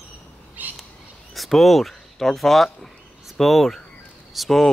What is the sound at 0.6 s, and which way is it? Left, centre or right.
Bird, right.